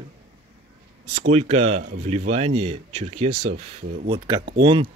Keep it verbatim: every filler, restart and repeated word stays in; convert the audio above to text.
Сколько в Ливане черкесов, вот как он?